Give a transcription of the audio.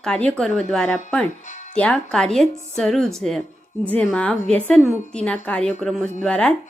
કાર્યકરો દ્વારા પણ ત્યાં કાર્ય શરૂ છે, જેમાં વ્યસન મુક્તિના કાર્યક્રમો દ્વારા.